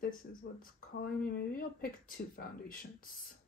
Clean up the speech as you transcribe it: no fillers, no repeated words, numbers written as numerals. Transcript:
This is what's calling me. Maybe I'll pick two foundations.